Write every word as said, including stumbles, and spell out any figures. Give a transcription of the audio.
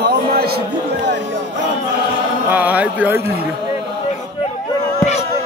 Ah, hayi hayi.